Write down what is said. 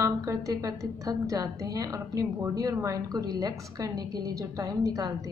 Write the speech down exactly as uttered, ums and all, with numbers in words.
काम करते करते थक जाते हैं और अपनी बॉडी और माइंड को रिलैक्स करने के लिए जो टाइम निकालते।